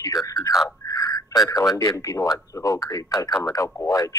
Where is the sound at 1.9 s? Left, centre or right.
Left.